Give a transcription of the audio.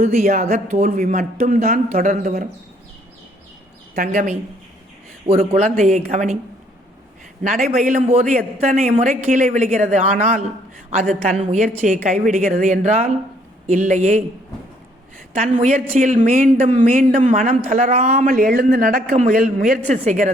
உறுதியாக தோல்வி மட்டும்தான் தொடர்ந்து வரும். தங்கமே, ஒரு குழந்தையை கவனி. நடைபயிலும் போது எத்தனை முறை கீழே விழுகிறது, ஆனால் அது தன் முயற்சியை கைவிடுகிறது என்றால் இல்லையே. தன் முயற்சியில் மீண்டும் மீண்டும் மனம் தளராமல் எழுந்து நடக்க முயற்சி செய்கிறது.